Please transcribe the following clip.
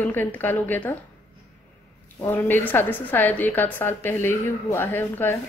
उनका इंतकाल हो गया था और मेरी शादी से शायद एक आध साल पहले ही हुआ है उनका।